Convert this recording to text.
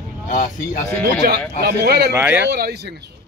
Así, así. Muchas, las mujeres luchadoras dicen eso.